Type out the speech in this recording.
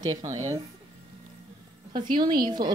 Definitely is. Plus, he only eats little